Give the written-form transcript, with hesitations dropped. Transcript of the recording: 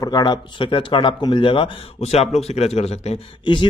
Scratch card आपको मिल जाएगा, उसे आप लोग स्क्रैच कर सकते हैं। इसी।